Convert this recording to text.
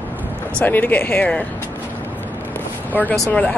So I need to get hair or go somewhere that has.